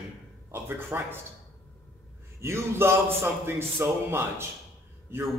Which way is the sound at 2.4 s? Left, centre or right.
Right.